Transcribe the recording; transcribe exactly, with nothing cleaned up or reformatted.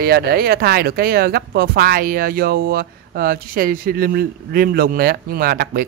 Để thay được cái gấp file vô chiếc xe Dream lùn này, nhưng mà đặc biệt.